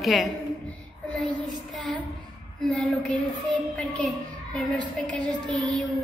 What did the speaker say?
Què? Una llista de lo que hem fet perquè la nostra casa estigui.